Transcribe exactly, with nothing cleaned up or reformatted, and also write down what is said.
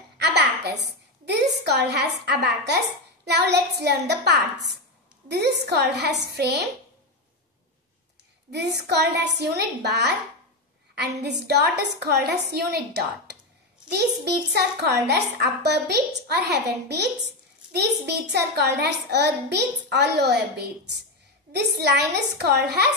Abacus. This is called as abacus. Now let's learn the parts. This is called as frame. This is called as unit bar, and this dot is called as unit dot. These beads are called as upper beads or heaven beads. These beads are called as earth beads or lower beads. This line is called as